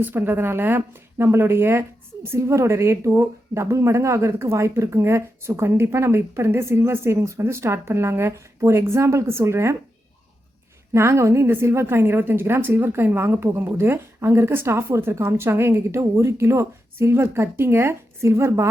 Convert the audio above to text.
Use பண்ணுறதுனால நம்மளுடைய சில்வரோட ரேட்டோ double மடங்கு ஆகிறதுக்கு வாய்ப்பு இருக்குங்க. ஸோ கண்டிப்பாக நம்ம இப்போ இருந்தே சில்வர் சேவிங்ஸ் வந்து ஸ்டார்ட் பண்ணலாங்க. இப்போ ஒரு எக்ஸாம்பிளுக்கு சொல்கிறேன். நாங்கள் வந்து இந்த silver coin 25 gram silver coin வாங்க போகும்போது அங்கே இருக்க ஸ்டாஃப் ஒருத்தர் காமிச்சாங்க. எங்ககிட்ட 1 கிலோ சில்வர் கட்டிங்க, சில்வர்.